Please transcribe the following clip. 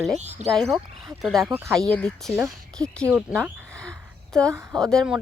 যাই হোক, তো দেখো খাইয়ে দিচ্ছিল, কি কিউট না? তো ওদের।